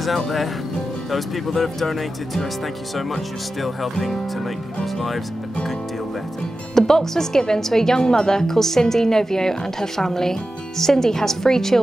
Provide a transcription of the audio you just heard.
Out there, those people that have donated to us, thank you so much. You're still helping to make people's lives a good deal better. The box was given to a young mother called Cindy Novio and her family. Cindy has 3 children.